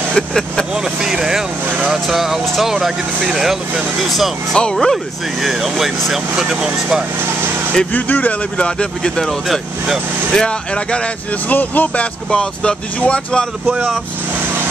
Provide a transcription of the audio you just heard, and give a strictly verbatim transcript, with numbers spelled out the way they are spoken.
I want to feed an animal. You know, I, try, I was told I get to feed an elephant or do something. So oh, really? See, yeah, I'm waiting to see. I'm gonna put them on the spot. If you do that, let me know. I definitely get that on tape. Definitely, definitely. Yeah, and I gotta ask you this little, little basketball stuff. Did you watch a lot of the playoffs?